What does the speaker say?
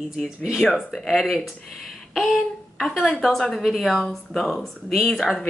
Easiest videos to edit. And I feel like those are the videos, these are the